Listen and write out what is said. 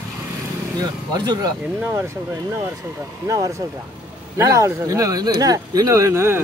வர சொல்றா. என்ன வர சொல்ற? என்ன வர சொல்ற? என்ன வர சொல்றா? என்ன வர சொல்ற? என்ன வேணும்?